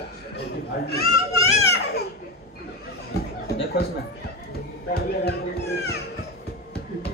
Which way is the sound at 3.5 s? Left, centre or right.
Left.